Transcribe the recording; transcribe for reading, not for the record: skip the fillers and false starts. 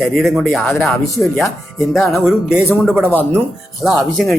ശരീരം കൊണ്ട് യാതൊരു ആവശ്യമില്ല. എന്താണ് ഒരു ഉദ്ദേശം കൊണ്ട് ഇവിടെ വന്നു, അത് ആവശ്യം കഴിഞ്ഞു.